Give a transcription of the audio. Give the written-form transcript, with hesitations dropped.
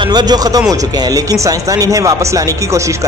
जानवर जो खत्म हो चुके हैं, लेकिन साइंसदान इन्हें वापस लाने की कोशिश कर।